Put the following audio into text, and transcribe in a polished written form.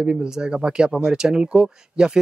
भी मिल जाएगा। बाकी आप हमारे चैनल को या फिर।